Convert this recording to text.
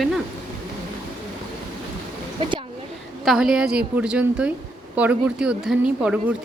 না? তাহলে আজ এ পর্যন্তই। পরবর্তী অধ্যায় নিয়ে পরবর্তী।